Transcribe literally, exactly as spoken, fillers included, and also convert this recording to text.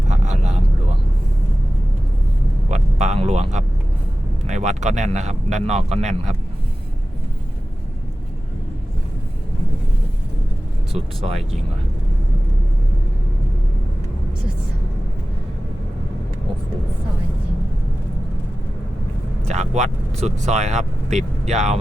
พระอารามหลวง วัดปางหลวงครับ ในวัดก็แน่นนะครับ ด้านนอกก็แน่นครับ สุดซอยจริงว่ะ สุด โอ้โห ซอยจริง จากวัดสุดซอยครับ ติดยาว